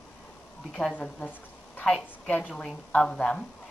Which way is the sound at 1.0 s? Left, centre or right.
Centre.